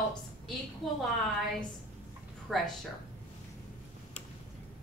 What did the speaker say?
Helps equalize pressure.